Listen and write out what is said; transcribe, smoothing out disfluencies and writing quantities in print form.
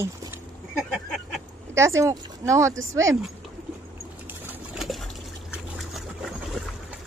He doesn't know how to swim.